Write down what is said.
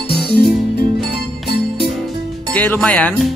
Oke, lumayan.